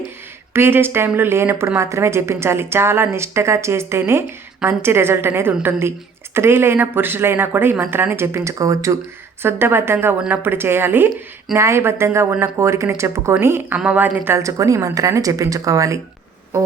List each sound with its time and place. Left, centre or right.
0.5 s speech: right
9.4 s speech: right
13.7 s a woman's voice: right
14.3 s speech: right